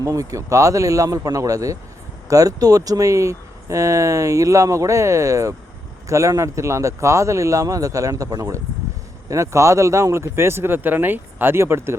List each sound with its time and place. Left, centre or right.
0.0 s speech: right